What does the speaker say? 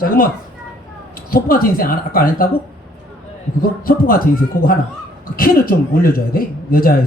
자, 그러면 소풍 같은 인생 아까 안 했다고? 그거? 소풍 같은 인생 그거 하나. 그 키를 좀 올려줘야 돼. 여자의.